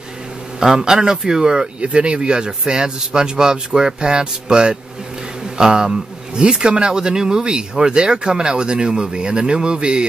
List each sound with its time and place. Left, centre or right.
0.6 s speech: centre
1.8 s speech: right